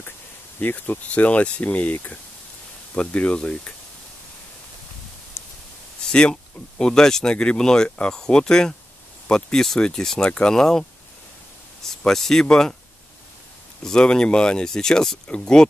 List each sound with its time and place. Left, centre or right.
0.6 s speech: left
6.0 s speech: centre
12.1 s speech: centre
13.8 s speech: centre